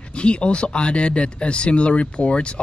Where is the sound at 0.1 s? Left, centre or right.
Left.